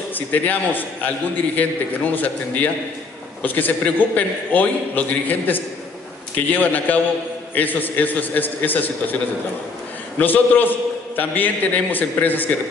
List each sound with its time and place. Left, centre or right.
0.1 s a man's voice: left
10.1 s a man's voice: left